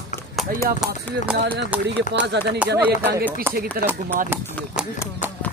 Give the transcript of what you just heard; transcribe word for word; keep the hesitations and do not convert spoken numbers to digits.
भाई आप वापसी भी बना लेना, घोड़ी के पास ज़्यादा नहीं जाना, ये टांगे पीछे की तरफ घुमा देती है।